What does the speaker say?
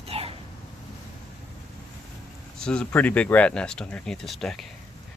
This is a pretty big rat nest underneath this deck.